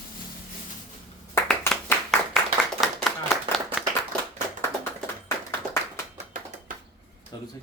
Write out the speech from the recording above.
चालूच आहे.